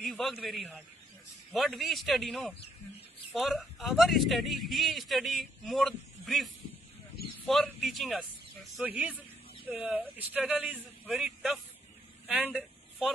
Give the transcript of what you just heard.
He worked very hard. What we study, no, for our study, he study more brief for teaching us. So his struggle is very tough, and for